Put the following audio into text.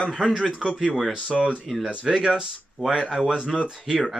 100 copies were sold in Las Vegas while I was not here.